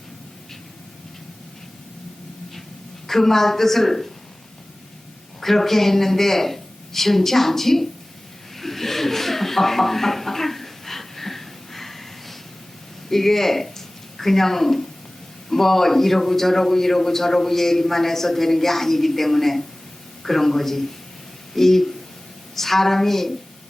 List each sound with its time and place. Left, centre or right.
3.1 s a man's voice: centre
5.4 s a man's voice: centre
8.5 s a sound: centre
13.1 s a man's voice: centre